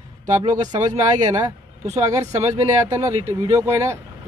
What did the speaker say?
तो आप लोगों को समझ में आ गया ना दोस्तों। अगर समझ में नहीं आता ना वीडियो को है ना।